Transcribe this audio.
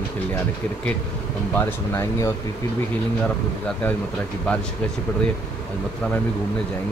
खेलने आ रहे क्रिकेट। हम बारिश बनाएंगे और क्रिकेट भी खेलेंगे और आपको दिखाते हैं आज मथुरा की बारिश कैसी पड़ रही है। आज मथुरा में भी घूमने जाएंगे।